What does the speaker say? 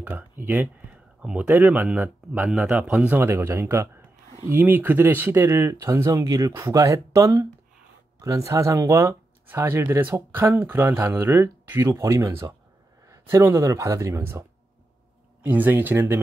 그러니까 이게 뭐 때를 만나다 번성하다 이거죠. 그러니까 이미 그들의 시대를 전성기를 구가했던 그런 사상과 사실들에 속한 그러한 단어를 뒤로 버리면서 새로운 단어를 받아들이면서 인생이 진행됨에.